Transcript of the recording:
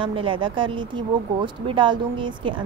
हमने लहदा कर ली थी, वो गोश्त भी डाल दूँगी इसके।